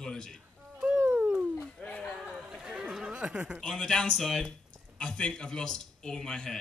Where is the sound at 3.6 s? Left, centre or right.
Centre.